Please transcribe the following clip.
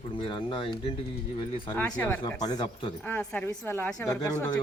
ఇప్పుడు మీరు అన్న ఇంటింటికి వెళ్ళి సర్వీస్ చేయాల్సిన పని తప్పుతుంది. సర్వీస్ వాళ్ళు ఆశా వర్కర్స్. దగ్గర ఉంటుంది.